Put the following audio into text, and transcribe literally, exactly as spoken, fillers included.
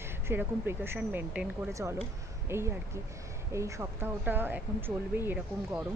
সেরকম precaution maintain করে চলো, এই আর কি। এই সপ্তাহটা এখন চলবেই এরকম গরম।